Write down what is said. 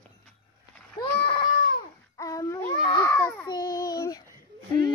Můj syn.